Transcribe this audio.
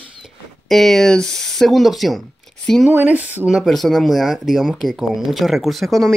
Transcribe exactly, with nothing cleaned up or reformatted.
Eh, segunda opción. Si no eres una persona muy, digamos que con muchos recursos económicos,